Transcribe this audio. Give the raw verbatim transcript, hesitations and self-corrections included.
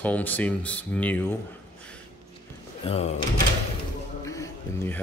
Home seems new. Um, and you have